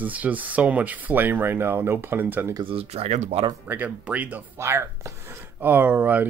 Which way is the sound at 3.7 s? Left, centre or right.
Centre.